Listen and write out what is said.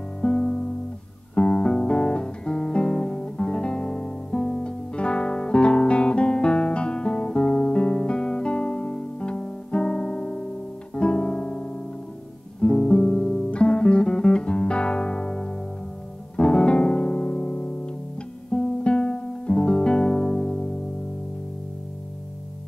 (no speech)